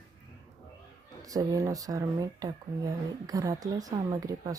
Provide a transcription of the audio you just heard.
चवीनुसार मीठ टाकून घ्यावे. घरातल्या सामग्रीपासून.